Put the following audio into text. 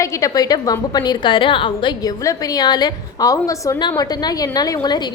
கிட்ட போயிட்டு வம்பு பண்ணியிருக்காரு. அவங்க எவ்வளோ பெரிய ஆள், அவங்க சொன்னால் மட்டும்தான் என்னால் இவங்கள.